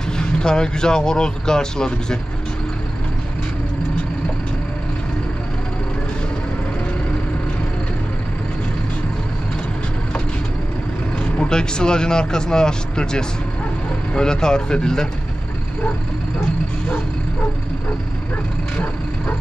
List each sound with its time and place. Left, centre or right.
0.2 s speech: centre
11.3 s speech: centre